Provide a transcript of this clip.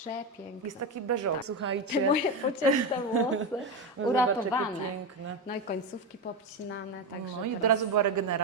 Przepiękne. Jest taki beżowy. Słuchajcie. Te moje pocięte włosy No zobacz, jakie uratowane. piękne. No i końcówki poobcinane, także teraz No i od razu była regeneracja.